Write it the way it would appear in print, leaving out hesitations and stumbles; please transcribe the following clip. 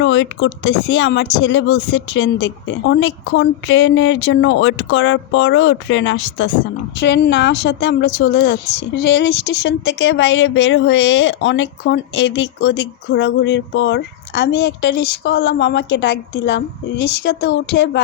Wait করতেছি। আমার ছেলে বলছে ট্রেন দেখবে। অনেকক্ষণ ট্রেনের জন্য ওয়েট করার পরও ট্রেন আসতেছে না। ট্রেন না আসাতে আমরা চলে যাচ্ছি। রেল স্টেশন থেকে বাইরে বের হয়ে অনেকক্ষণ এদিক ওদিক ঘোরাঘুরির পর আমি একটা রিক্সাওয়ালা মামাকে ডাক দিলাম। রিক্সাতে উঠে।